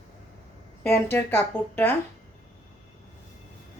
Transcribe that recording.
প্যান্টের কাপড়টা।